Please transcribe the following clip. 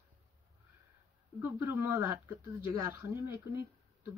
گفت برو مادر که تو جگرخونی می‌کنی. تو.